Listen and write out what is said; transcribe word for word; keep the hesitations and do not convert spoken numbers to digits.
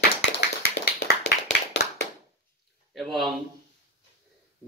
এবং।